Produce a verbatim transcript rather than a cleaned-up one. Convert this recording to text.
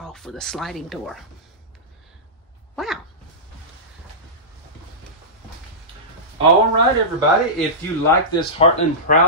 Off with a sliding door. Wow. All right, everybody, if you like this Heartland Proud